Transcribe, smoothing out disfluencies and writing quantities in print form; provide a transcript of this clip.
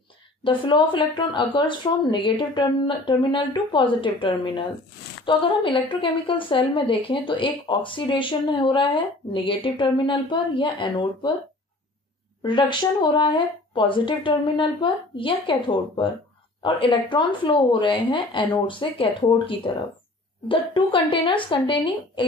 The flow of electron occurs from negative terminal to positive terminal. तो अगर हम electrochemical cell में देखें तो एक ऑक्सीडेशन हो रहा है नेगेटिव टर्मिनल पर या एनोड पर, रिडक्शन हो रहा है पॉजिटिव टर्मिनल पर या कैथोड पर, और इलेक्ट्रॉन फ्लो हो रहे हैं एनोड से कैथोड की तरफ। The two containers containing